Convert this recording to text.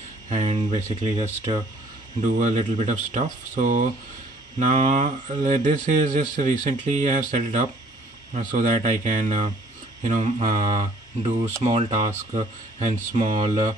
and basically just do a little bit of stuff. So now this is just recently I have set it up so that I can do small task and small